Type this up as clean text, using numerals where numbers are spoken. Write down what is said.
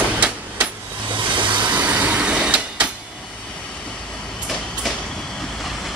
(no speech)